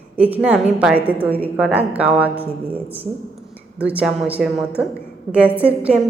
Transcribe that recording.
এখানে আমি বাড়িতে তৈরি করা গাওয়া ঘি দিয়েছি 2 চামচের মতন। গ্যাসের ফ্লেম।